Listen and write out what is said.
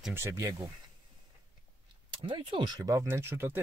Tym przebiegu. No i cóż, chyba w wnętrzu to tyle.